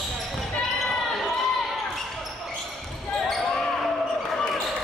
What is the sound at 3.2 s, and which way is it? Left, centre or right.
Basketball bounce, centre.